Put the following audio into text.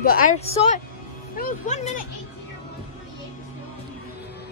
But I saw it. It was 1 minute 18 or 1:28.